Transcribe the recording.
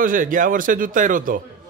છે, ગયા વર્ષે જ ઉતાર્યો હતો.